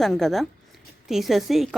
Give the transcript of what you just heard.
కదా, తీసేసి.